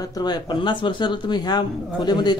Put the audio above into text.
तर 50 वर्षाला तुम्ही ह्या खोलीमध्ये.